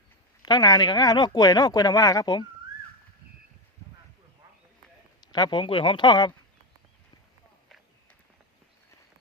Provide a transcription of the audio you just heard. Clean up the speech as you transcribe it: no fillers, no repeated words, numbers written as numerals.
ทางหน้านี่ก็งามเนาะกล้วยเนาะกล้วยน้ำว้าครับผม ครับผมกล้วยหอมทองครับ